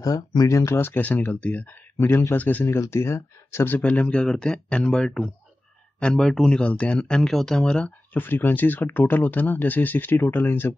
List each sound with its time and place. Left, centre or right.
0.0 s speech: left
0.5 s speech: left
0.7 s speech: left
1.0 s speech: left
2.0 s speech: left
2.3 s speech: left
3.8 s speech: centre
8.1 s speech: left